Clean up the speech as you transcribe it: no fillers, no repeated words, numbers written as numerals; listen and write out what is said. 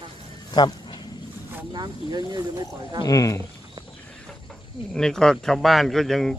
ครับ ของน้ำเสียอย่างเงี้ยจะไม่ปล่อยเข้า นี่ก็ชาวบ้านก็ยัง